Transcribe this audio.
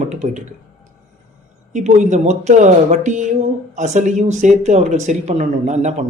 மட்டும் போயிட்டுருக்கு. இப்போது இந்த மொத்த வட்டியையும் அசலையும் சேர்த்து அவர்கள் சரி பண்ணணும்னா என்ன பண்ணணும்?